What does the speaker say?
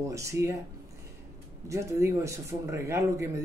Poesía. Yo te digo, eso fue un regalo que me